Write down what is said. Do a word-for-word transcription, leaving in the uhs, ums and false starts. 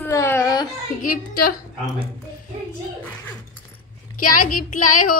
Gift, क्या gift लाए हो?